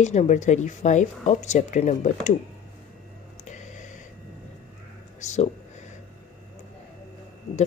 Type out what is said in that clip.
Page number 35 of chapter number 2. So, the